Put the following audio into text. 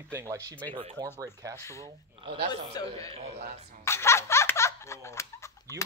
Thing like she made her cornbread casserole. Oh, that sounds good. So good. Oh, that sounds good. You.